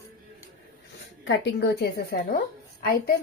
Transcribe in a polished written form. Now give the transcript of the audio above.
Cutting చేసేసాను. అయితే.